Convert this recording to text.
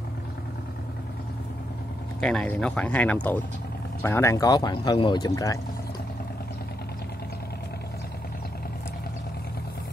Cây này thì nó khoảng 2 năm tuổi và nó đang có khoảng hơn 10 chùm trái.